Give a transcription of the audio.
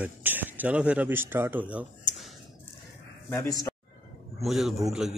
चलो फिर अभी स्टार्ट हो जाओ। मैं भी। मुझे तो भूख लगी।